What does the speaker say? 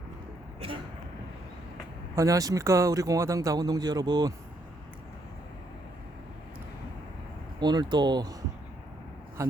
안녕하십니까, 우리 공화당 당원동지 여러분. 오늘 또 한